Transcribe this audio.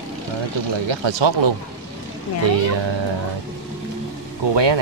Nói chung là rất là sót luôn. Dạ. Thì cô bé này.